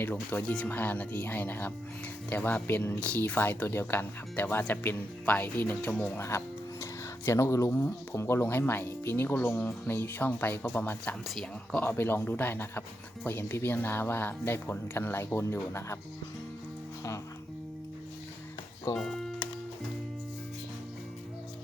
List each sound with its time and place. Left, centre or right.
0.0 s speech: left
3.0 s speech: left
6.1 s music: left
7.3 s speech: left
18.9 s speech: centre